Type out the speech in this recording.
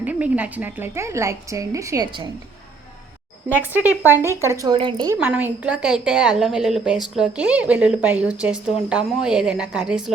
మీకు నచ్చినట్లయితే లైక్ చేయండి, షేర్ చేయండి. నెక్స్ట్ టిప్ అండి, ఇక్కడ చూడండి, మనం ఇంట్లోకి అయితే అల్లం వెల్లుల్లి పేస్ట్లోకి వెల్లుల్లిపాయ యూజ్ చేస్తూ ఉంటాము. ఏదైనా కర్రీస్లో.